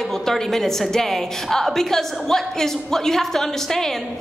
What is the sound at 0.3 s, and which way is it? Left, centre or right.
A woman's voice, centre.